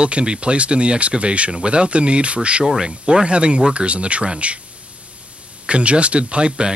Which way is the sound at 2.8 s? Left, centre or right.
Centre.